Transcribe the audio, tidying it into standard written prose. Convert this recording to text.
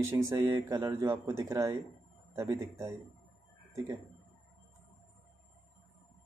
Finishing से ये colour जो आपको दिख रहा है तभी दिखता है, ठीक है।